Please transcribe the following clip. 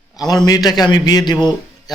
আমার মেয়েটাকে আমি বিয়ে দিব।